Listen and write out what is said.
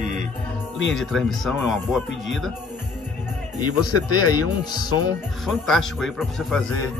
Linha de transmissão é uma boa pedida. E você ter aí um som fantástico aí para você fazer.